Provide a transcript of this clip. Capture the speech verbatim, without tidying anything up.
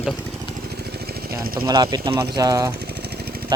To. Yan, pag malapit na mag sa.